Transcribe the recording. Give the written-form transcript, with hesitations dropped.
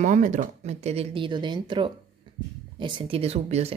Termometro, mettete il dito dentro e sentite subito se